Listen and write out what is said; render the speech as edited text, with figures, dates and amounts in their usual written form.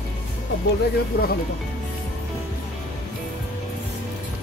अब बोल रहे हैं कि मैं पूरा खा लेता हूँ।